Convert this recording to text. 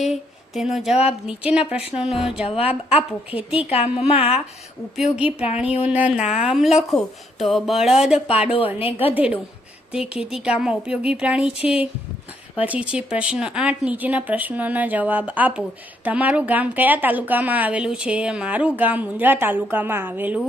તેનો જવાબ, નીચેના પ્રશ્નોનો જવાબ આપો. ખેતીકામમાં ઉપયોગી પ્રાણીઓના નામ લખો. તો બળદ, પાડો અને ગધેડો તે ખેતીકામમાં ઉપયોગી પ્રાણી છે. પછી છે પ્રશ્ન 8, નીચેના પ્રશ્નોના જવાબ આપો. તમારું ગામ કયા તાલુકામાં આવેલું છે? મારું ગામ મુંદ્રા તાલુકામાં આવેલું.